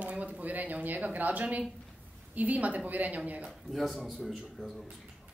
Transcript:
Imati povjerenja u njega, građani, i vi imate povjerenja u njega. Ja sam vam sve jučer kazao, gospođo.